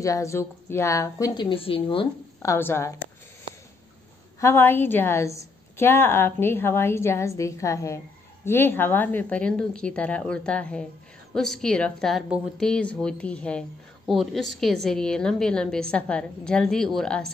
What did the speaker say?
जहाज़ुक या कुन त मशीन हुंद औजार। हवाई जहाज़। क्या आपने हवाई जहाज़ देखा है? ये हवा में परिंदों की तरह उड़ता है। उसकी रफ्तार बहुत तेज़ होती है और उसके ज़रिए लंबे लंबे सफ़र जल्दी और आसानी।